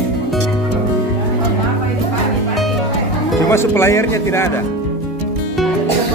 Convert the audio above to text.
Cuma suppliernya tidak ada.